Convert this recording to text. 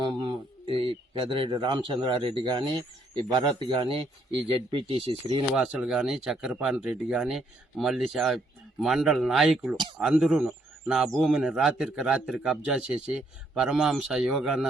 ఈ పెద్దిరెడ్డి రామచంద్రారెడ్డి కానీ, ఈ భరత్ కానీ, ఈ జెడ్పీటీసీ శ్రీనివాసులు కానీ, చక్రపాణి రెడ్డి కానీ, మళ్ళీ మండల నాయకులు అందరూ నా భూమిని రాత్రికి రాత్రి కబ్జా చేసి పరమహంస యోగానంద.